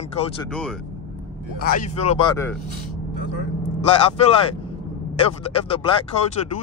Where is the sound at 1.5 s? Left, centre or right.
Left.